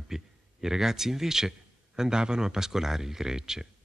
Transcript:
I ragazzi invece andavano a pascolare il gregge.